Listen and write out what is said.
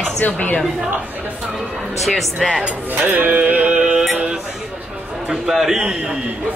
I still beat him. Cheers to that. Cheers to Paris.